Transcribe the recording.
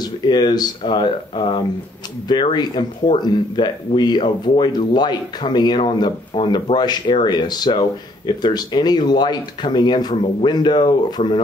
Is very important that we avoid light coming in on the brush area. So if there's any light coming in from a window, from an